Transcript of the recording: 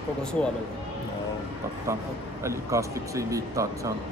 Koko Suomelle. No, totta. Eli Kastiksiin viittaa, että se on.